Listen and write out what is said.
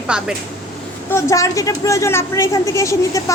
পাবেন। তো যার যেটা প্রয়োজন আপনারা এখান থেকে এসে নিতে পারবেন।